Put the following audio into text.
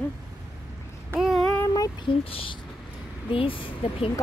And my pink, the pink.